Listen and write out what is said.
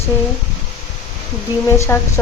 ডিমের শাক।